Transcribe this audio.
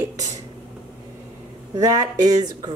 That is